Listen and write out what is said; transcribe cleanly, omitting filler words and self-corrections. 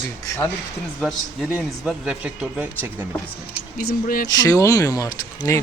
Tamir kitiniz var, yeleğiniz var, reflektör ve çeki demiriniz mevcut. Bizim buraya Şey olmuyor mu artık? Ne?